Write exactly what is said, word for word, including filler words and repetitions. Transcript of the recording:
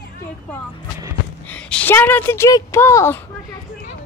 Jake Paul. Shout out to Jake Paul.